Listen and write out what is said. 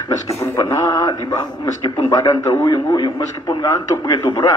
Meskipun penat dibangun, meskipun badan teruyung-uyung, meskipun ngantuk begitu berat.